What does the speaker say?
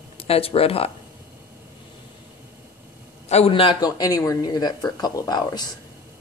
That's red hot. I would not go anywhere near that for a couple of hours.